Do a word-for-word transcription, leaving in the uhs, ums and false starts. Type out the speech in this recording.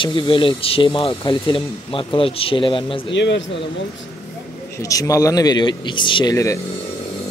Gibi böyle şey ma kaliteli markalar şeyle vermezler. Niye versin adam oğlum? Şey, Çin mallarını veriyor X şeyleri.